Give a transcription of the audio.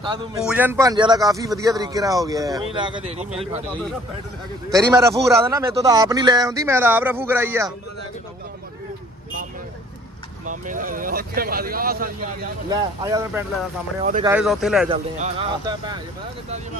پوجن بھانجے دا کافی ودھیا طریقے نال ہو گیا ہے۔ توں ہی لا کے دینی، میری پھٹ گئی۔ تیری میں رفو کرا دینا، میرے توں تاں آپ نہیں لے ہوندی، میں تاں آپ رفو کرائی آ۔ مامے لے اوتھے وج گیا، آ سالی آ گیا۔ لے آ جا، میں پینٹ لینا سامنے اوہدے گائز، اوتھے لے چلدے آ۔ آ اوتھے بھین پتہ کداں دی۔